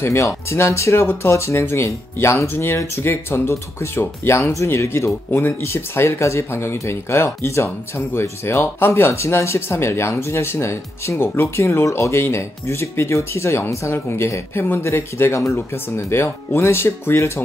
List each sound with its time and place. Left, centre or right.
0.0 s speech: left